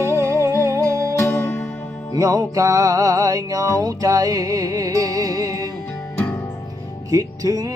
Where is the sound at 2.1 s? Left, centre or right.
Right.